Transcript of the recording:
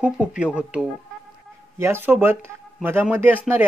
खूप उपयोग होतो. यासोबत मधामध्ये असणाऱ्या.